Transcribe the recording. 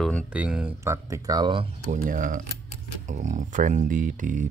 Gunting taktikal punya Om Fendi di